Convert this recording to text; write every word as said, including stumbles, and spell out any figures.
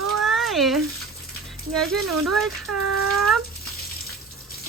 ด้วย ยายช่วยหนูด้วยครับ